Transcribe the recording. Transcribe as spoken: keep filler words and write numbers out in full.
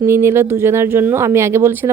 নিয়ে নিল দুজনের জন্য। আমি আগে বলেছিলাম।